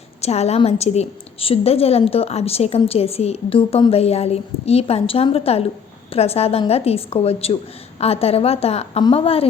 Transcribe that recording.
చాలా మంచిది. శుద్ధ జలంతో అభిషేకం చేసి ధూపం వేయాలి. ఈ పంచామృతాలు ప్రసాదంగా తీసుకోవచ్చు. ఆ తర్వాత అమ్మవారిని.